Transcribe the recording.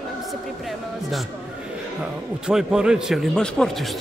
Se pripremala za školu. U tvojoj porodici, ali ima sportista?